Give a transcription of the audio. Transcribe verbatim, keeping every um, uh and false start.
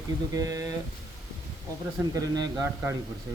કીધું કે ઓપરેશન કરીને ગાંઠ કાઢવી પડશે.